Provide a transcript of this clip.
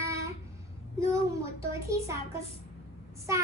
ลูกหมูตัวที่สามก็สร้าง